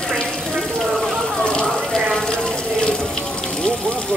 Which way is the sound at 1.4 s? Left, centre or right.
Left.